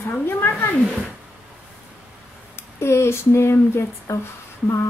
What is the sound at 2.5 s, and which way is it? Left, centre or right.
Speech, left.